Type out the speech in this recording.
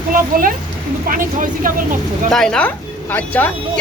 খোলা ফলে কিন্তু পানি খাওয়াইছি কেবলমাত্র। তাই না? আচ্ছা।